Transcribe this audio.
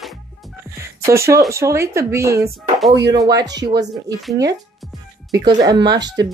So she'll eat the beans. Oh, you know what? She wasn't eating it because I mashed the